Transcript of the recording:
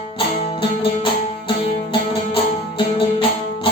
(no speech)